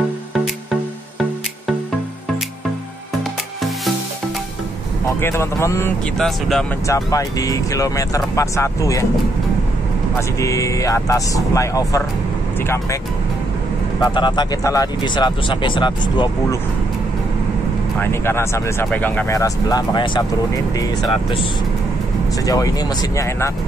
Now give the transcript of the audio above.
Oke teman-teman, kita sudah mencapai di kilometer 41 ya. Masih di atas flyover Cikampek. Rata-rata kita lari di 100 sampai 120. Nah ini karena sambil saya pegang kamera sebelah, makanya saya turunin di 100. Sejauh ini mesinnya enak.